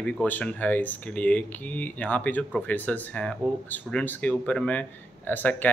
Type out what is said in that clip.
भी क्वेश्चन है इसके लिए कि यहाँ पे जो प्रोफेसर्स हैं वो स्टूडेंट्स के ऊपर में ऐसा क्या।